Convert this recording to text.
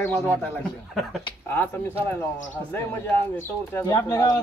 मला वाटायला लागले. आता मी सलाईन लावणार. लय मजा अंग आहे, तोवर त्याचा आपल्या गावात.